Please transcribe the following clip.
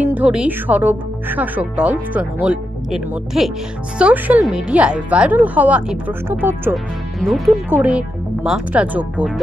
ধরেই সরব শাসক দল তৃণমূল। এর মধ্যে সোশ্যাল মিডিয়ায় ভাইরাল হওয়া এই প্রশ্নপত্র নতুন করে মাত্রা যোগ করল।